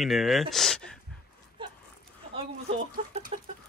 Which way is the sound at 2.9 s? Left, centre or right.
Right.